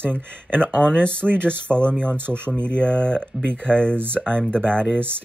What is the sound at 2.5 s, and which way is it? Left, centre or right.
Speech, left.